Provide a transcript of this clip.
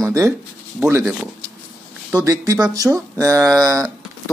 তোমাদের বলে দেব। তো দেখতেই পাচ্ছ।